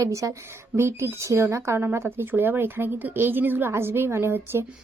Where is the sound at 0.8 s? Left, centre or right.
Right.